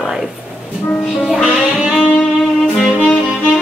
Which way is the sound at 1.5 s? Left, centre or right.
Centre.